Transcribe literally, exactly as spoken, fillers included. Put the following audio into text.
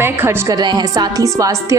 खर्च कर रहे हैं। साथ ही स्वास्थ्य।